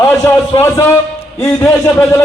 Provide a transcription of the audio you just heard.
ఆశ శ్వాస ఈ దేశ ప్రజల.